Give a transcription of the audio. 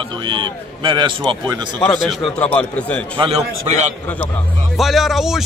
E merece o apoio dessa torcida. Parabéns Pelo trabalho, presidente. Valeu, obrigado. Grande abraço. Valeu, Araújo.